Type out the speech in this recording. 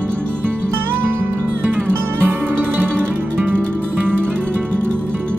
(no speech)